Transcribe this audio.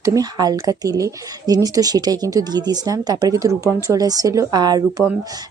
একদমই হালকা তেলে জিনিস, তো সেটাই কিন্তু দিয়ে দিয়েছিলাম। তারপরে কিন্তু রূপম চলে এসেছিলো, আর রূপম।